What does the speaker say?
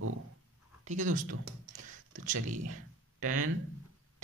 ठीक है दोस्तों, तो चलिए tan।